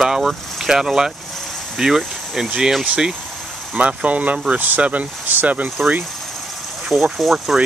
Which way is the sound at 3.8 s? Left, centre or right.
Right.